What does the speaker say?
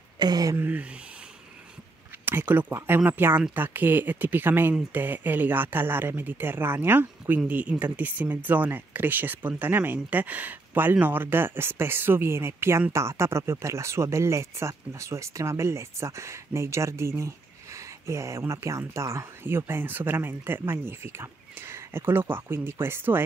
Eccolo qua, è una pianta che tipicamente è legata all'area mediterranea, quindi in tantissime zone cresce spontaneamente. Qua al nord spesso viene piantata proprio per la sua bellezza, la sua estrema bellezza nei giardini, e è una pianta, io penso, veramente magnifica. Eccolo qua, quindi questo è.